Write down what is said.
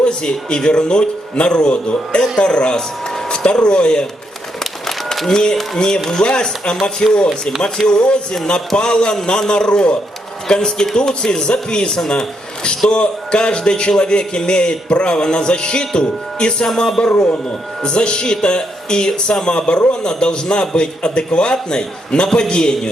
И вернуть народу. Это раз. Второе. Не власть, а мафиози. Мафиози напала на народ. В Конституции записано, что каждый человек имеет право на защиту и самооборону. Защита и самооборона должна быть адекватной нападению.